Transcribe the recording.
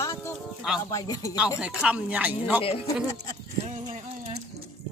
เอา เอาใบใหญ่ เอาให้คำใหญ่เนาะ